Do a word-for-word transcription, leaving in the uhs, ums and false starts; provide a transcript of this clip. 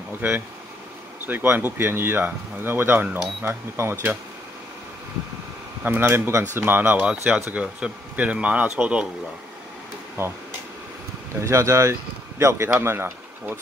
OK，这一罐也不便宜啦，反正味道很浓。来，你帮我加。他们那边不敢吃麻辣，我要加这个，就变成麻辣臭豆腐了。好，等一下再料给他们啦。我。